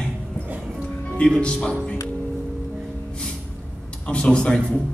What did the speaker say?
Even despite me. I'm so thankful.